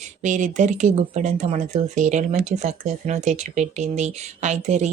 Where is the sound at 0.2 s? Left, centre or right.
Right.